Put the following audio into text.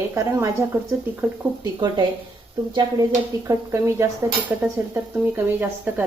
कारण माझ्याकडचं तिखट खूप तिखट आहे. तुमच्याकडे जर तिखट कमी जास्त तिखट असेल तर तुम्ही कमी जास्त करा.